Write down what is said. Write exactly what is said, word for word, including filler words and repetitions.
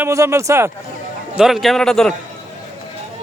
Mozammel sir, ধরেন ক্যামেরাটা ধরেন।